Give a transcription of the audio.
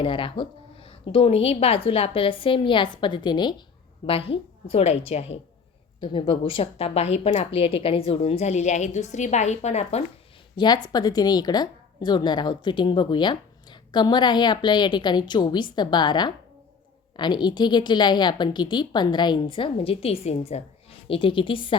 घेणार आहोत. दोन्ही बाजूला आपल्याला सेम याच पद्धतीने बाही जोडायची आहे. तुम्ही बघू शकता, बाही पण आपली या ठिकाणी जोडून झालेली आहे. दुसरी बाही पण आपण ह्याच पद्धतीने इकडं जोडणार आहोत. फिटिंग बघूया. कमर आहे आपल्या या ठिकाणी 24 तर 12 आणि इथे घेतलेलं आहे आपण किती 15 इंच म्हणजे 30 इंच. इथे किती 6.